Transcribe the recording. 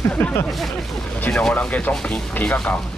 尽量予人家总鼻鼻较够。